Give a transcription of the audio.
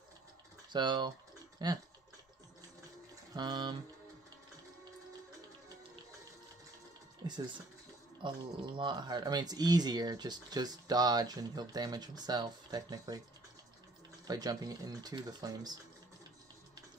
So, yeah. This is a lot harder. I mean, it's easier. Just dodge and he'll damage himself, technically, by jumping into the flames.